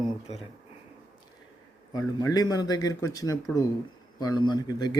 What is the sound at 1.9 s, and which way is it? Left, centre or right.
A man's voice, centre.